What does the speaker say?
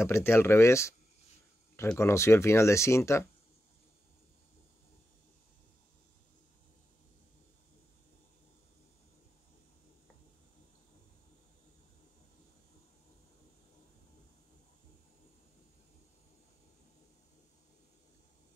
Apreté al revés, reconoció el final de cinta.